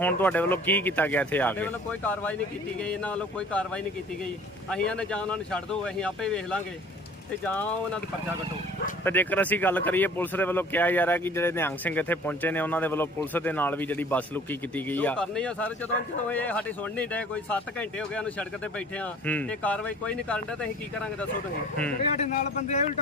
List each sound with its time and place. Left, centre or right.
0.2 s speech: centre
4.7 s speech: centre
9.0 s speech: centre
22.0 s a man's voice: left